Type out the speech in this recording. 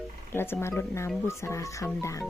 เราจะมารดน้ำบุษราคำด่าง